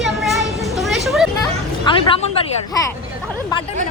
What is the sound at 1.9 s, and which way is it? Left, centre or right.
Speech, centre.